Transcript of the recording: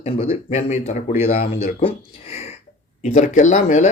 என்பது மேன்மையை தரக்கூடியதாக அமைந்திருக்கும். இதற்கெல்லாம் மேலே.